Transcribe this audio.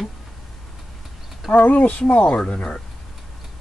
are a little smaller than Earth.